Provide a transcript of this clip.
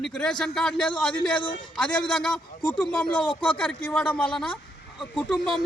నీకు ration card లేదు, అది లేదు. అదేవిధంగా కుటుంబంలో ఒక్కొక్కరికి ఇవ్వడం వలన కుటుంబం.